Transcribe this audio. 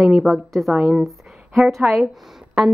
Ladybug Designs hair tie. And